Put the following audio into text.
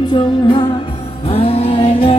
仲夏。I